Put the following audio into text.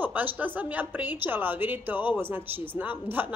Pa šta sam ja pričala? Vidite ovo, znači znam da.